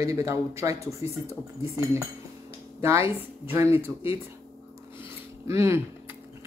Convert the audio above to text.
But I will try to fix it up this evening. Guys, join me to eat.